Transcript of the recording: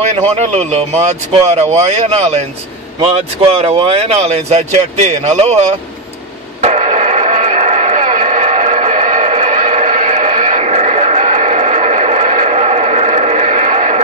In Honolulu, Mod Squad, Hawaiian Islands. Mod Squad, Hawaiian Islands, I checked in. Aloha.